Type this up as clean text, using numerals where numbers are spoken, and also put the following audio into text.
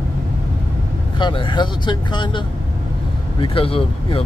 Kind of hesitant, kind of, because of, you know,